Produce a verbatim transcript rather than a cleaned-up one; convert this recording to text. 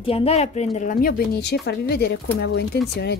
Di andare a prendere la mia Obenici e farvi vedere come avevo intenzione.